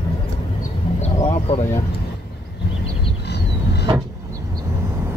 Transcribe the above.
Ya va por allá.